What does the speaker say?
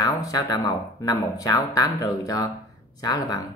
6 trả 1, 5 1 6, 8 trừ cho 6 là bằng.